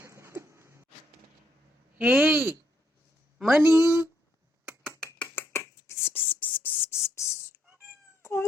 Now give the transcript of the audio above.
Hey, Money.